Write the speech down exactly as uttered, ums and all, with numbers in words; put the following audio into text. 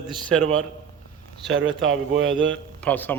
Dişleri var. Servet abi boyadı. Paslam.